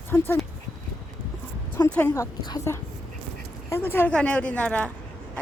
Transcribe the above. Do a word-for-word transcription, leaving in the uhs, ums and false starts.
천천히 천천히 가, 가자. 아이고, 잘 가네 우리나라.